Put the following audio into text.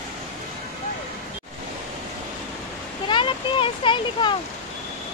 कुणाल अपनी hair style दिखाओ।